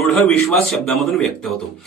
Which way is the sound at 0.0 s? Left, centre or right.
Centre.